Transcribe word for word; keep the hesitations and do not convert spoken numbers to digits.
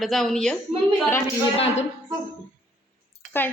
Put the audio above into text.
जाऊन ये राखी ही बांधून. काय?